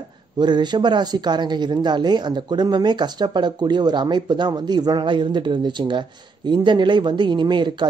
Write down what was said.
ஒரு ரிஷபராசிக்காரங்க இருந்தாலே அந்த குடும்பமே கஷ்டப்படக்கூடிய ஒரு அமைப்பு தான் வந்து இவ்வளோ நாளாக இருந்துட்டு இருந்துச்சுங்க. இந்த நிலை வந்து இனிமே இருக்காது.